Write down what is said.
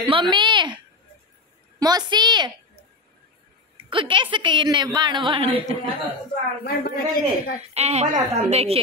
Mummy, मौसी, कोई कह सके इन्हें बाण बाण। देखिए।